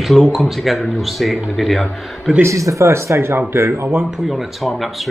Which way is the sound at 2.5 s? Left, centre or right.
Right.